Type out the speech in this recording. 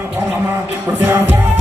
On my mind.